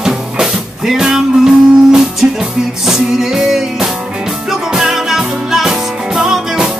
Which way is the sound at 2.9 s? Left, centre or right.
Centre.